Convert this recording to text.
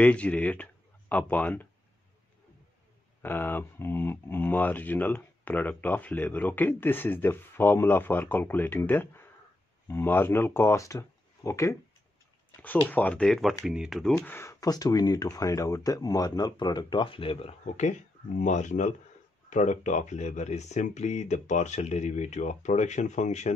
Wage rate upon marginal product of labor. Okay, this is the formula for calculating the marginal cost. Okay, so for that what we need to do, first we need to find out the marginal product of labor. Okay, marginal product of labor is simply the partial derivative of production function.